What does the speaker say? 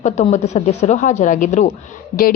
29 ಸದಸ್ಯರು ಹಾಜರಾಗಿದ್ದರು.